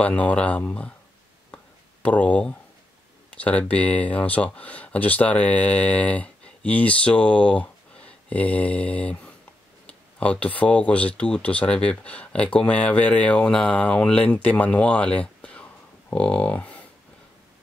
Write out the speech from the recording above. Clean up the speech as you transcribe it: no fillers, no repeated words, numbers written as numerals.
Panorama Pro sarebbe, non so, aggiustare ISO e autofocus e tutto, sarebbe, è come avere un lente manuale o.